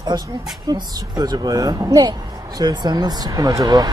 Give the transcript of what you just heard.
Aşkım nasıl çıktı acaba ya? Ne? Sen nasıl çıktın acaba?